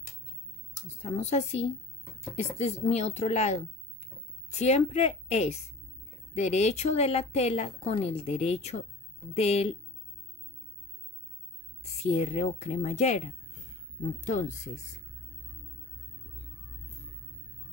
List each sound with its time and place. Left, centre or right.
1.0 s a woman's voice: left
12.0 s a woman's voice: left